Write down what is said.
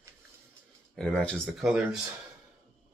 And it matches the colors.